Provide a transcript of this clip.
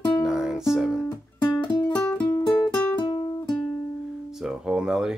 9, 7. So whole melody.